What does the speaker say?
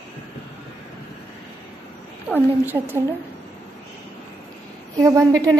ಒಂದು ನಿಮಿಷ ಚಲೋ. ಈಗ ಬಂದುಬಿಟ್ಟು.